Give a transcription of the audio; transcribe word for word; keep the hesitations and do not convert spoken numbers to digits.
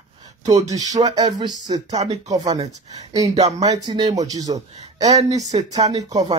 to destroy every satanic covenant in the mighty name of Jesus. Any satanic covenant.